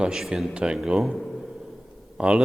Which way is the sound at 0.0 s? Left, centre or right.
Centre.